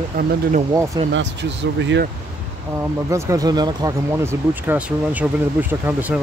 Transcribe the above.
I'm ending in Waltham, Massachusetts over here. Events going to 9 o'clock in the morning is the Boochcast Run Show, VinnyTheBooch.com, December.